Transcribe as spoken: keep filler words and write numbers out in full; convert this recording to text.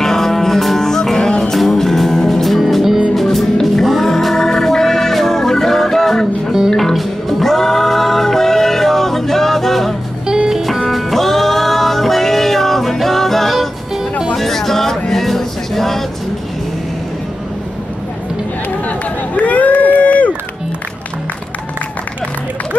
Darkness got to give. One way or another, one way or another, one way or another, this darkness has got to give.